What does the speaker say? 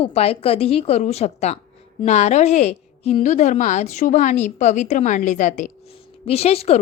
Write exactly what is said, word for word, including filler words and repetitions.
उपाय कधीही करू शकता. नारळ हे हिंदू धर्मात शुभ आणि पवित्र मानले जाते. विशेष करून.